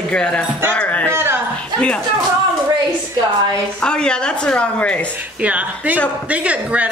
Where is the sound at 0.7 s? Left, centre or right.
Centre.